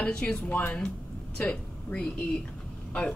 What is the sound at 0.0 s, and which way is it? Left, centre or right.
Speech, centre.